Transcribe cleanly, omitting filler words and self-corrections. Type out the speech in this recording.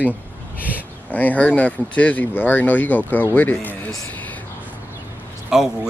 I ain't heard nothing from Tizzy, but I already know he gonna come with it. Man, it's over with.